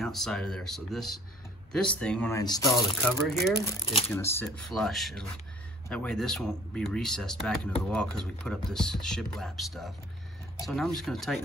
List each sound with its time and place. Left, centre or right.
0.0 s speech: centre; by 4.0 s left
4.1 s speech: centre